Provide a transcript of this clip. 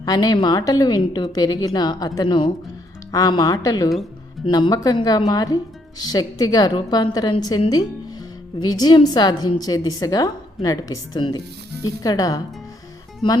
అనే మాటలు వింటూ పెరిగిన అతను ఆ మాటలు నమ్మకంగా మారి శక్తిగా రూపాంతరం చెంది విజయం సాధించే దిశగా నడిపిస్తుంది. ఇక్కడ మన.